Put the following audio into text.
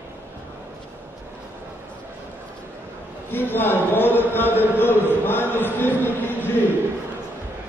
Kikai, Golden Cardiff Girls, minus 50 kg.